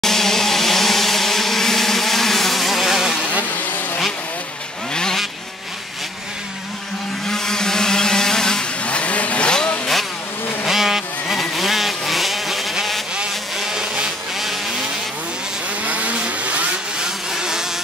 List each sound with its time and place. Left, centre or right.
0.0 s a sound: centre
7.2 s vehicle: centre
8.8 s vehicle: left
9.5 s vehicle: left
10.7 s vehicle: centre
13.6 s a sound: centre
15.8 s vehicle: right
17.3 s vehicle: centre